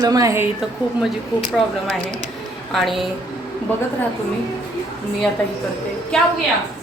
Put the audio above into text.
Problem आहे इथं खूप, म्हणजे खूप प्रॉब्लेम आहे आणि बघत राहा तुम्ही. मी आता ही करते. क्या हो गया?